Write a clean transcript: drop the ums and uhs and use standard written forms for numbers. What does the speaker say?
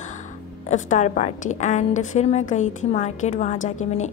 Iftar party. And फिर मैं गई थी मार्केट, वहाँ जाके मैंने।